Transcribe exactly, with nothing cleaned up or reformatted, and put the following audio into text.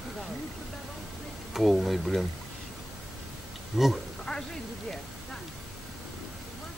Полный, блин. Ух. А жить где?